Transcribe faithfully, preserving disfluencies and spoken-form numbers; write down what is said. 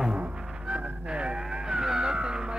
In my head. I feel nothing in my